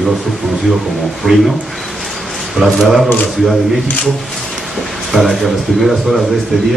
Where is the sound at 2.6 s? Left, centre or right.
Right.